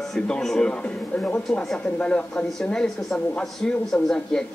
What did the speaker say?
C'est dangereux. Le retour à certaines valeurs traditionnelles, est-ce que ça vous rassure ou ça vous inquiète?